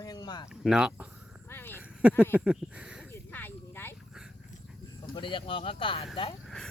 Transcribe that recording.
แฮงมาก เนาะ มาแม่ มาแม่ มายืนถ่ายอยู่นี่ได้ ผมบ่ได้อยากออกอากาศได้